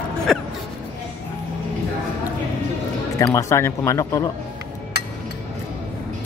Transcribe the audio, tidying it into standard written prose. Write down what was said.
Kita masak yang pemanok tu.